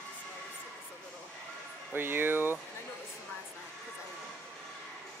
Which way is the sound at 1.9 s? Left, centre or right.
Right.